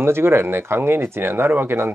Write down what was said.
同じぐらいのね、還元率にはなるわけなん。